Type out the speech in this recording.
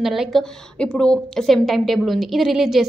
Like ఇప్పుడు same time table ఉంది, ఇది రిలీజ్.